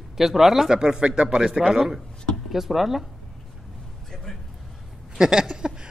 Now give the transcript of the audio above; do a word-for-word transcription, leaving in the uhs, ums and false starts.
¿Quieres probarla? Está perfecta para este calor, güey. ¿Quieres probarla? Siempre.